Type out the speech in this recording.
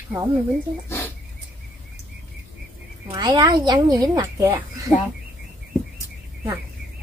Hổn mình quýnh chết. Ngoại đó ăn gì dính mặt kìa. Đâu? Nè.